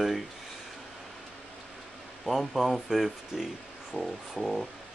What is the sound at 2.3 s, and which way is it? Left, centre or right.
Speech, centre.